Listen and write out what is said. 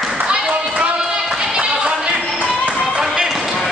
Sanni! Sanni!